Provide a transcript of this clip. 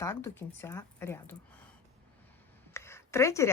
Так до кінця ряду. Третій ряд.